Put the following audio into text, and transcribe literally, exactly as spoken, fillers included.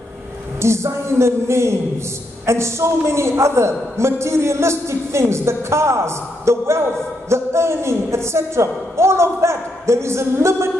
Designer names and so many other materialistic things, the cars, the wealth, the earning, et cetera. All of that, there is a limit.